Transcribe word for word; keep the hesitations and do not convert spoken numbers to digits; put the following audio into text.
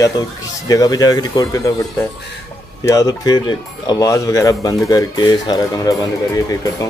या तो किसी जगह पे जाकर रिकॉर्ड करना पड़ता है, या तो फिर आवाज़ वगैरह बंद करके, सारा कमरा बंद करके फिर करता हूँ।